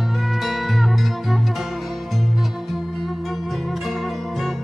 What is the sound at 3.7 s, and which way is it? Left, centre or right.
Zither, centre.